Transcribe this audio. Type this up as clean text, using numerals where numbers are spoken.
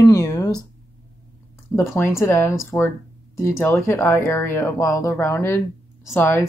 Use the pointed ends for the delicate eye area while the rounded sides.